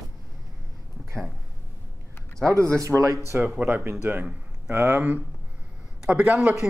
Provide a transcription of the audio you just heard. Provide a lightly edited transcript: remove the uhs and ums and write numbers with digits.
Okay, so how does this relate to what I've been doing? I began looking